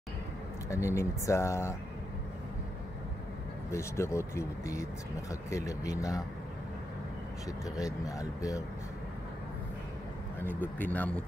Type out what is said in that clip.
אני נמצא בשדרות יהודית, מחכה לרינה שתרד מאלברט. אני בפינה.